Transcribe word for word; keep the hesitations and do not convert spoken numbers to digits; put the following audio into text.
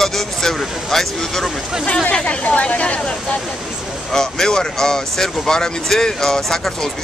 საზოგადოების წევრები. აი ეს მინდოდა რომ მეთქვა. მე ვარ სერგო ბარამიძე, საქართველოს.